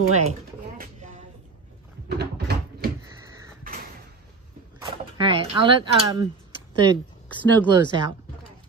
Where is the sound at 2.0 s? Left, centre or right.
Right.